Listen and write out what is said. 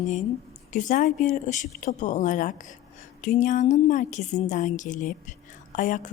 Güzel bir ışık topu olarak dünyanın merkezinden gelip.